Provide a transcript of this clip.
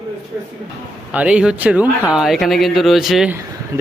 আর এই হচ্ছে রুম, এখানে কিন্তু রয়েছে।